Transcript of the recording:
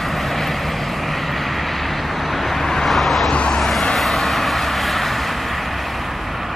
(no speech)